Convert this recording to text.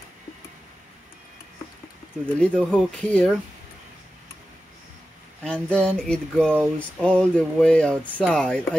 to the little hook here, and then it goes all the way outside.